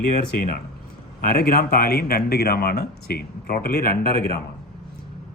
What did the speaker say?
Wear ചെയിനാണ്. 1/2 gram താലിയും 2 ഗ്രാമാണ് chain. Totally 2.5 ഗ്രാമാണ്.